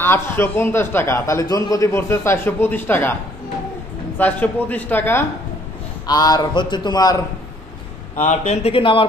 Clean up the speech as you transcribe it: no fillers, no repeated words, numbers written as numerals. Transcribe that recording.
850 টাকা, তাহলে জনপ্রতি পড়ছে 425 টাকা, 425 টাকা। আর হচ্ছে তোমার ট্রেন থেকে নামার।